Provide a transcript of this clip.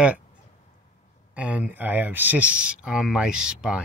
And I have cysts on my spine.